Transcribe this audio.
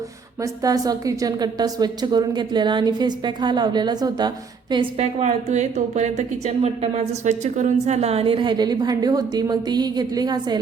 मस्त असा किचन कट्टा स्वच्छ करून घेतलेला आणि फेसपॅक हा लावलेलाच होता. फेसपॅक वाळतोय तोपर्यंत किचन कट्टा माझा स्वच्छ करून झाला आणि राहिलेली भांडी होती, मग तीही घेतली घासायला.